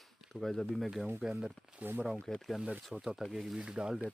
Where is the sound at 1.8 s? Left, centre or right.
Right.